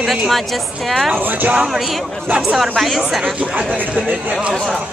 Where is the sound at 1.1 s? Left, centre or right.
Right.